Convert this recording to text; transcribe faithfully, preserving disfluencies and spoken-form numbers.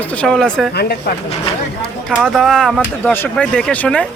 সুস্থ সবল আছে? Hundred percent. খাওয়া দাওয়া আমাদের দর্শক ভাই দেখে শুনে।